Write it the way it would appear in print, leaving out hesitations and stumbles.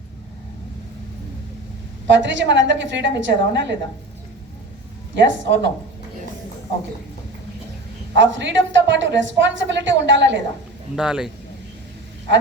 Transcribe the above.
పత్రిజీ మనందరికీ ఫ్రీడమ్ ఇచ్చారు, అవునా లేదా? Yes or no? Okay. ఆ ఫ్రీడమ్తో పాటు రెస్పాన్సిబిలిటీ ఉండాలా లేదా? ఉండాలి.